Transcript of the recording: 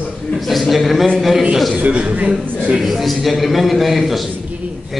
Στη συγκεκριμένη περίπτωση.